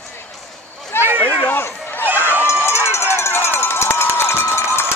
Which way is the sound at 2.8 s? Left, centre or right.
Left.